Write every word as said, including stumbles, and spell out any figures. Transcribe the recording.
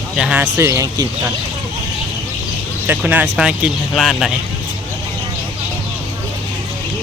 จะหาซื้อหยังกินก่อน แต่คุณอาสิพากินร้านไหน